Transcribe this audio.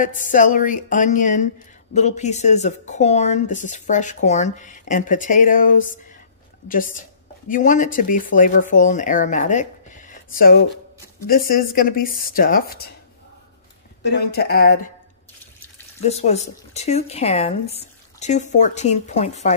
Celery, onion, little pieces of corn. This is fresh corn, and potatoes. Just, you want it to be flavorful and aromatic. So this is going to be stuffed. But I'm going to add, this was 2 cans, two 14.5